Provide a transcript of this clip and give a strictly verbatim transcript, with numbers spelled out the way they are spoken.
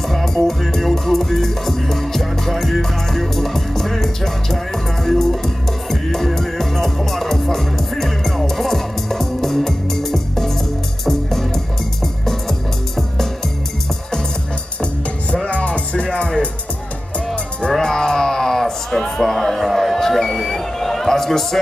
Stop moving you to this. Cha-cha in you. Say cha-cha in you. Feel him now. Come on now, family. Feel him now. Come on. Selassie I. Rastafari, Jolly. As we say.